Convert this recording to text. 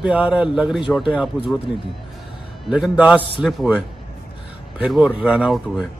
पे आ रहा है, लग रही शॉटें, आपको जरूरत नहीं थी। लिटन दास स्लिप हुए, फिर वो रन आउट हुए।